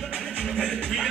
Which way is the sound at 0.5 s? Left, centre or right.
Centre.